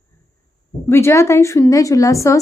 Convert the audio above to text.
विजयाताई शिंदे, जिल्हा.